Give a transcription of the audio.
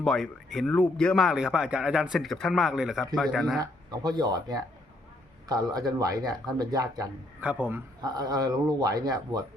บ่อยเห็นรูปเยอะมากเลยครับพระอาจารย์อาจารย์สนิทกับท่านมากเลยเหรอครับ คือ พระอาจารย์นะ อย่างนี้ฮะหลวงพ่อหยอดเนี่ยกับอาจารย์ไหวเนี่ยท่านเป็นญาติกัน ครับผม หลวงลุงไหวเนี่ยบวช